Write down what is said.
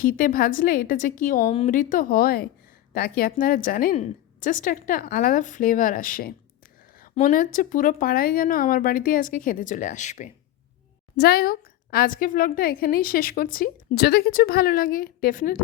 ঘিতে ভাজলে এটা যে কি অমৃত হয় তা কি আপনারা জানেন? জাস্ট একটা আলাদা ফ্লেভার আসে, মনে হচ্ছে পুরো পাড়ায় যেন আমার বাড়িতেই আজকে খেতে চলে আসবে। যাই হোক, আজকে ভ্লগটা এখানেই শেষ করছি। যদি কিছু ভালো লাগে ডেফিনেটলি।